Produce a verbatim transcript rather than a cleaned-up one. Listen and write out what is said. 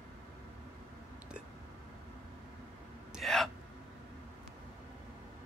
Yeah.